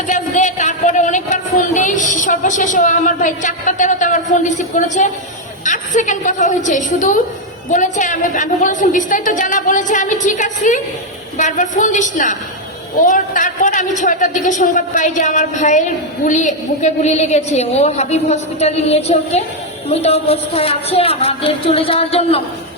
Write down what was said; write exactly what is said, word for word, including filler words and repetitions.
দে। তারপরে অনেকবার ফোন দেই, সর্বশেষ ও আমার ভাই চারটা তেরোতে আমার ফোন রিসিভ করেছে। আট সেকেন্ড কথা হয়েছে, শুধু বলেছে, আমি আমি বলেছি বিস্তারিত জানা, বলেছে আমি ঠিক আছি, বারবার ফোন this না। ওর তারপর আমি ছয়টার দিকে সংবাদ পাই যে আমার ভাইয়ের গুলি, বুকে গুলি লেগেছে, ও হাবিব হসপিটালে নিয়েছে ওকে, মৃত অবস্থায় আছে, আমাদের চলে যাওয়ার জন্য।